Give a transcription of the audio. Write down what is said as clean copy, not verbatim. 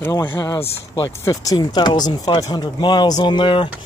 It only has like 15,500 miles on there.